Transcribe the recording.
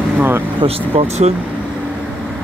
Right, press the button.